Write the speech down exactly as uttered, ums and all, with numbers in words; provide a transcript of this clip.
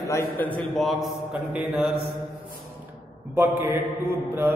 Like pencil box, containers, bucket, toothbrush.